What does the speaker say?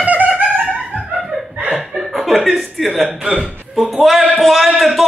Koji si ti reper? Pa koja je poenta?